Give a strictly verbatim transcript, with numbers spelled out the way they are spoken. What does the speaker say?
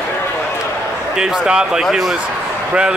Gabe stopped like he was Bradley.